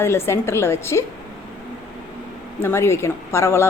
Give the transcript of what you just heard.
அதில் சென்டரில் வச்சு இந்த மாதிரி வைக்கணும், பரவலாக.